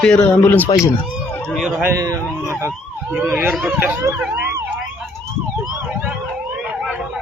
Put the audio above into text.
Air ambulance पाहिजे ना. Air आहे आता एअरपोर्टच्या.